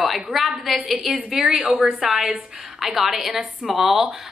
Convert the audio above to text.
I grabbed this. It is very oversized. I got it in a small.